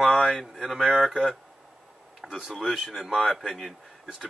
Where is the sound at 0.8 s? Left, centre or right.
Right.